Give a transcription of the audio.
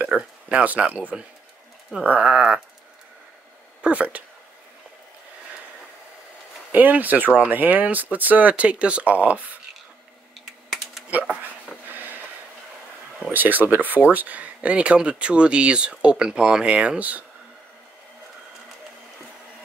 Better. Now it's not moving. Perfect. And since we're on the hands, let's take this off. Always takes a little bit of force. And then he comes with two of these open palm hands.